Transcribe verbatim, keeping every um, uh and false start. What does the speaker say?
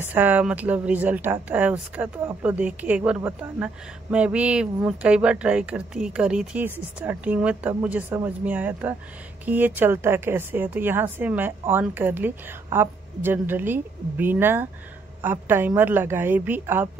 कैसा मतलब रिज़ल्ट आता है उसका, तो आप लोग देख के एक बार बताना। मैं भी कई बार ट्राई करती करी थी स्टार्टिंग में, तब मुझे समझ में आया था कि ये चलता कैसे है। तो यहाँ से मैं ऑन कर ली। आप जनरली बिना आप टाइमर लगाए भी आप।